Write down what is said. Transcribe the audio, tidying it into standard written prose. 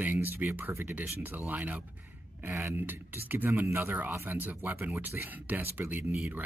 Things to be a perfect addition to the lineup and just give them another offensive weapon, which they desperately need right.